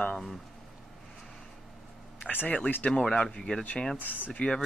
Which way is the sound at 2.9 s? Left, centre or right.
Centre.